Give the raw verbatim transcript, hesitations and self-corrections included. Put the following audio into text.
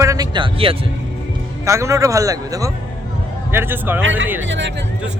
এটা নিক না, কি আছে? কাকিমা, ওটা ভালো লাগবে। দেখো, এটা চুজ করো, আমাদের নিয়ে চুজ।